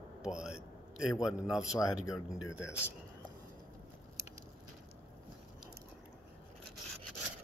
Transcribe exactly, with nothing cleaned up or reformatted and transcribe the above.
But it wasn't enough, so I had to go and do this.